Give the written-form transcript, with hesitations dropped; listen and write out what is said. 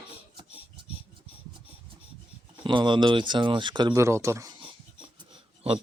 Надо дивитися на карбюратор. От.